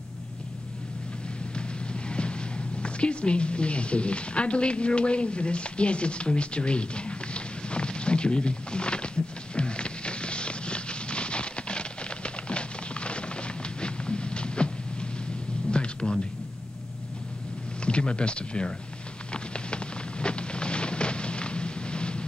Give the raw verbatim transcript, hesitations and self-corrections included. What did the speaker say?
Excuse me. Yes, Evie. I believe you were waiting for this. Yes, it's for Mister Reed. Thank you, Evie. Thanks, Blondie. Give my best to Vera.